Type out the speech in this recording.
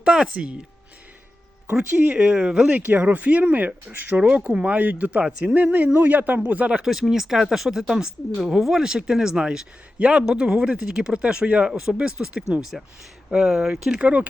Дотації. Круті великі агрофірми щороку мають дотації. Не, ну я там зараз хтось мені скаже, та що ти там говориш, як ти не знаєш. Я буду говорити тільки про те, що я особисто стикнувся. Кілька років.